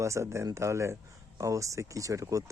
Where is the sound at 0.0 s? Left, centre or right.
Right.